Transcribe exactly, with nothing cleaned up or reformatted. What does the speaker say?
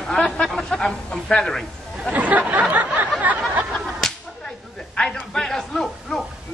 I'm, I'm, I'm, I'm feathering. How did I do that? I don't. Because look, look.